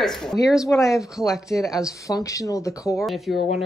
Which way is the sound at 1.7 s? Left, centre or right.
Centre.